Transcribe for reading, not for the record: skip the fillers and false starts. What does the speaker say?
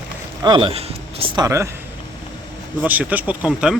Ale to stare, zobaczcie, też pod kątem.